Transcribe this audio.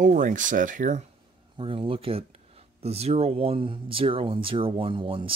O-ring set here. We're going to look at the 010 and 011